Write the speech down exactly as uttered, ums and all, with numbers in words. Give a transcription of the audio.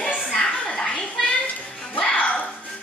A snack on the dining plan? Well,